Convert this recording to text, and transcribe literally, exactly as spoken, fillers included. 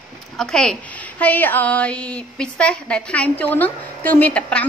OK ហើយអឺពិសេសដែលថែមជូនហ្នឹងគឺមានតែប្រាំ។